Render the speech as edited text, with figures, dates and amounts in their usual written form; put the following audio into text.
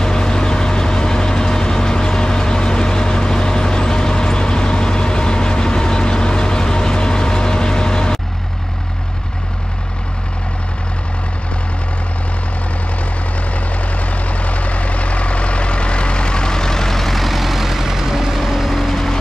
(no speech)